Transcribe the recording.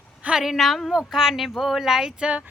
हरिनाम मुखाने बोलायचं.